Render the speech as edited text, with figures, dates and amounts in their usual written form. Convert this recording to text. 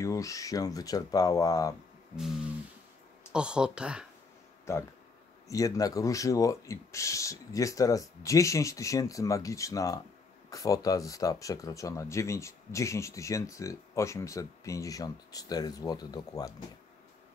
Już się wyczerpała Ochota. Tak. Jednak ruszyło i jest teraz 10 tysięcy, magiczna kwota została przekroczona. 10 854 zł dokładnie.